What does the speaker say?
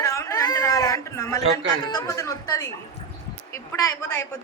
Round అంటే రాదా అంటున్నా. మళ్ళీ దానికి అతుక్కపోతే నొత్తది. ఇప్పుడు అయిపోతే అయిపోతుంది.